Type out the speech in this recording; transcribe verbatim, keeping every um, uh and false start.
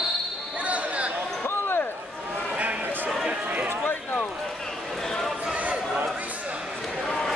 Pull it! What you waiting on?